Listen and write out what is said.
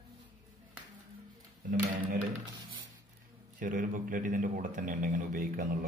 പിന്നെ മാനുവൽ, ചെറിയൊരു ബുക്ക്ലെറ്റ് ഇതിന്റെ കൂടെ തന്നെയുണ്ട് എങ്ങനെ ഉപയോഗിക്കുക എന്നുള്ളത്.